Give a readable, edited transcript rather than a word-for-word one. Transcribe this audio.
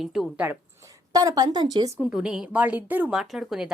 వింటూ ఉంటాడు. తన పని తను చేసుకుంటూనే వాళ్ళిద్దరూ మాట్లాడుకునే.